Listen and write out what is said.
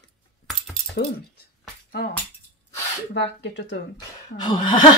Tungt. Ja. Vackert och tungt. Ja.